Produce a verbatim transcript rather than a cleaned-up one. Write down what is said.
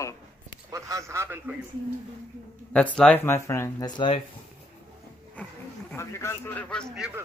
What has happened for you? That's life, my friend. That's life. Have you gone through reverse puberty?